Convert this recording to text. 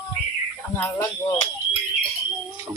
আমার লাগবো।